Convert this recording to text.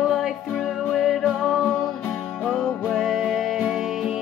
I threw it all away.